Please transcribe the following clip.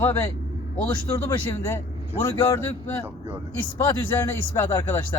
Bey oluşturdu mu şimdi? Bunu gördük mü? Tabii gördük. İspat üzerine ispat arkadaşlar.